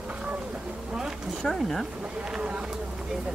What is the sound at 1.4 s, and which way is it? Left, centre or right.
Speech, centre.